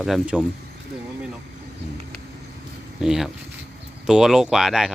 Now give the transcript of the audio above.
ท่านผู้ชม แสดงว่าไม่น็อก นี่ครับ ตัวโลกว่าได้ครับ